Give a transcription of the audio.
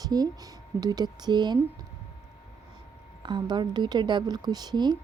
দুইটা চেন, আবার দুইটা ডাবল কুশি।